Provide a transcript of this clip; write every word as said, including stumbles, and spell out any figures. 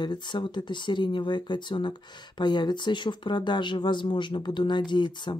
Вот это сиреневый котенок появится еще в продаже, возможно, буду надеяться.